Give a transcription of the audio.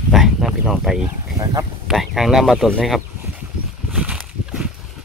ไปนำพี่น้องไปอีก ไปครับ ไปทางน้ำมาต้นเลยครับ